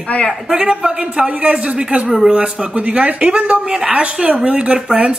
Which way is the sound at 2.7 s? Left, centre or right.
Right.